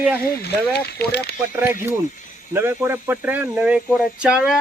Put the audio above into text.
आहे नव्या कोऱ्या पटऱ्या घेऊन, नव्या कोऱ्या पटऱ्या, नव्या कोऱ्या चाव्या.